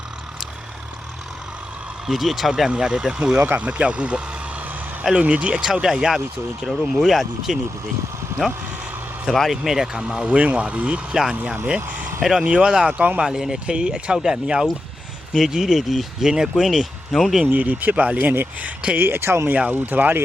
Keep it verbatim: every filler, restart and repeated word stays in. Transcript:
မြေကြီးအခြောက်ဓာတ်မရတဲ့အတွက်မှိုရောဂါမပျောက်ဘူးပေါ့။အဲ့လိုမြေကြီးအခြောက်ဓာတ်ရပြီဆိုရင်ကျွန်တော်တို့မိုးရာသီဖြစ်နေပြီစေနော်စပားတွေမှည့်တဲ့အခါမှာဝင်းသွားပြီးလှနေရမယ်အဲ့တော့မြေဩဇာကောင်းပါလေနဲ့ထိတ်အခြောက်ဓာတ်မရဘူး။မြေကြီးတွေဒီရေနဲ့ကွင်းတွေနှုံးတင်မြေတွေဖြစ်ပါလျက်နဲ့ထိတ်အခြောက်မရဘူးစပားတွေ။